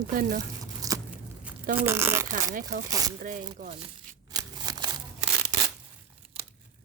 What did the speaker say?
เพื่อนๆเนาะ ต้องลงกระถางให้เขาแข็งแรงก่อน